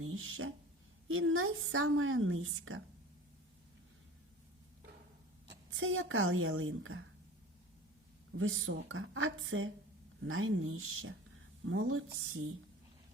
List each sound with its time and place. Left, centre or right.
0.0 s a woman's voice: right
5.7 s a woman's voice: right
8.4 s a woman's voice: right